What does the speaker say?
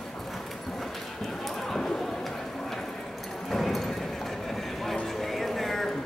Stay in there.